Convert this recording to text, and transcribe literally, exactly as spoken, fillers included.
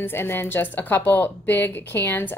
And then just a couple big cans.